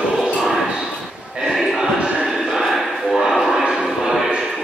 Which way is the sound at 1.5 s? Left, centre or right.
Centre.